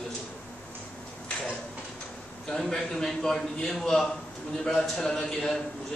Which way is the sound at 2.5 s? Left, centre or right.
Centre.